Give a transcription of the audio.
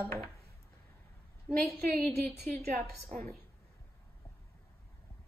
Make sure you do 2 drops only.